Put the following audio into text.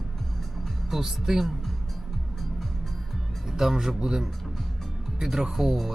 Пустим. І там вже будемо підраховувати.